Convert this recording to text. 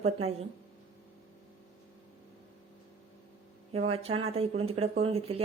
नाही. हे बघा, छान आता इकडून तिकडं करून घेतलेली.